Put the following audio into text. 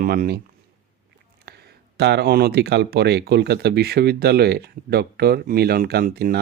জন্মাননি। তার অনতিকাল পরে কলকাতা বিশ্ববিদ্যালয়ের ডক্টর মিলনকান্তি।